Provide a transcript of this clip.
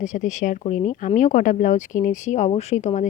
সাথে শেয়ার করিনি। আমিও কটা ব্লাউজ কিনেছি, অবশ্যই তোমাদের।